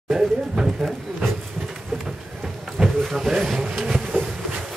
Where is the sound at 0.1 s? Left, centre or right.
Centre.